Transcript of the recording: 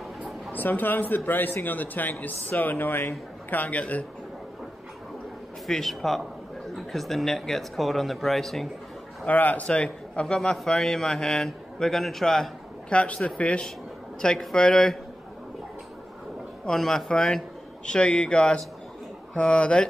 Sometimes the bracing on the tank is so annoying. Can't get the fish pop because the net gets caught on the bracing. Alright, so I've got my phone in my hand. We're gonna try catch the fish, take a photo on my phone, show you guys.